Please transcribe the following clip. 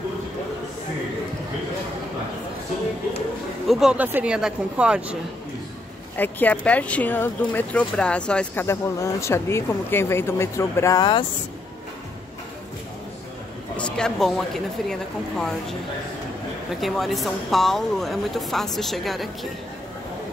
O bom da Feirinha da Concórdia é que é pertinho do Metrobras. Ó, a escada rolante ali, como quem vem do Metrobras. Isso que é bom aqui na Feirinha da Concórdia. Para quem mora em São Paulo, é muito fácil chegar aqui.